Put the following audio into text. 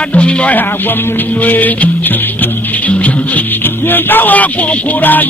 Dundo ya gwamnwe. Nyinta wa kukura.